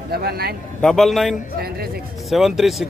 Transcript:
99 99 736. 736.